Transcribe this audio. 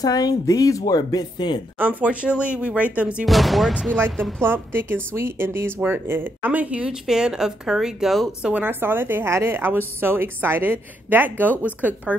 These were a bit thin. Unfortunately, we rate them 0 forks. We like them plump, thick, and sweet, and these weren't it. I'm a huge fan of curry goat, so when I saw that they had it, I was so excited. That goat was cooked perfectly.